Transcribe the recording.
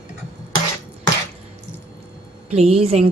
Please.